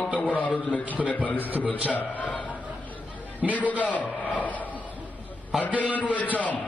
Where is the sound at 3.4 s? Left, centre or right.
Centre.